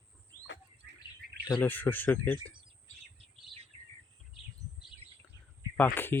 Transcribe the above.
এটা হলো শস্য ক্ষেত। পাখি।